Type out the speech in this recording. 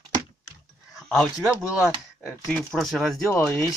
А у тебя было, ты в прошлый раз делала, я.